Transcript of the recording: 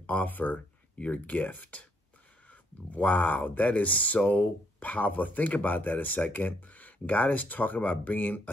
Offer your gift. Wow, that is so powerful. Think about that a second. God is talking about bringing a